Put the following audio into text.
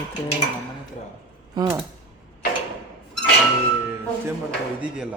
ನಮ್ಮ ಮನೆ ಹತ್ರ. ಹಾಂ. ಚೇಂಬರ್ ಇದಿದೆಯಲ್ಲ.